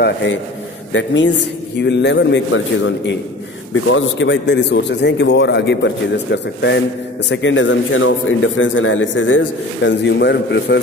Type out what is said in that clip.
है। That means he will never make purchase on A, because उसके पास इतने resources हैं कि वो और आगे परचेजेस कर सकता है। And the second assumption of indifference analysis is consumer prefers।